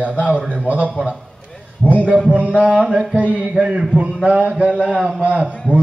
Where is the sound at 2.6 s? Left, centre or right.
Right.